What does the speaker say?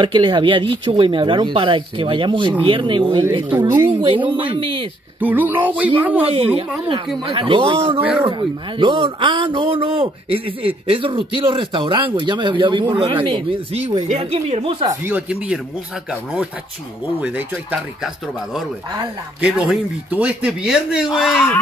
Que les había dicho, güey. Me hablaron para que vayamos el viernes, güey. Es Tulum, güey, no mames. Tulum, no, güey, sí, vamos a Tulum, vamos, qué mal. No, no, no, no. Es Rutilo Restaurant, güey. Ya vi por la comida. Sí, güey. ¿Es aquí en Villahermosa? Sí, aquí en Villahermosa, cabrón. Está chingón, güey. De hecho, ahí está Ricastro Trovador, güey. Que nos invitó este viernes, güey.